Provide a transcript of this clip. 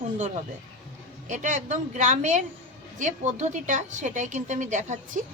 সুন্দর হবে। এটা একদম গ্রামের যে পদ্ধতিটা সেটাই কিন্তু আমি দেখাচ্ছি।